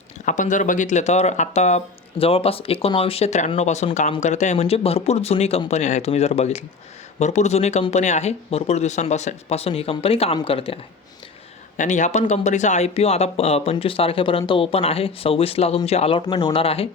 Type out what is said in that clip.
आपण जर बघितलं तर आता जवळपास 1993पासून काम करते आहे, म्हणजे भरपूर जुनी कंपनी आहे. तुम्ही जर बघितलं, भरपूर जुनी कंपनी आहे, भरपूर दिवसांपासून ही कंपनी काम करते आहे. आणि ह्या पण कंपनीचा IPO आता 25 तारखेपर्यंत ओपन आहे. 26ला तुमची अलॉटमेंट होणार आहे.